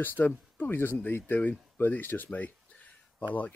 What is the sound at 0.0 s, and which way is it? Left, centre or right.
Speech, left.